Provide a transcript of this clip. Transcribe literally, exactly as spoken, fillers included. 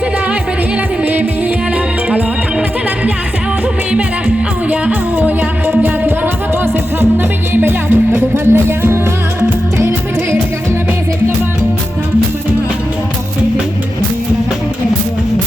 จะได้ไปดีแล้วที่มีเมียแล้วอร่อยจังนะแค่นั้นอยากแซวทุกมีแม่แล้วเอาอย่าเอาอย่าอย่าเคืองแล้วก็ตัวสิบคำนะไม่ยีไม่ยำแต่คุณภรรยา ใจแล้วไม่ใช่กันและมีสิทธิ์จะฟังธรรมดาของที่ที่มีแล้วนะไม่ตัว